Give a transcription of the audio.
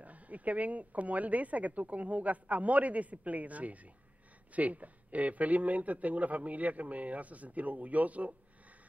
Y qué bien, como él dice, que tú conjugas amor y disciplina. Sí. Felizmente tengo una familia que me hace sentir orgulloso.